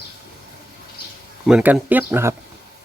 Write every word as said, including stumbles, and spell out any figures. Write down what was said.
เหมือนกันเปี๊ยบนะครับ